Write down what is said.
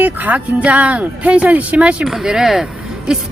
과긴장 텐션이 심하신 분들은 이